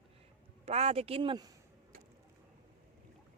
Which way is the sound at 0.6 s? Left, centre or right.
Right.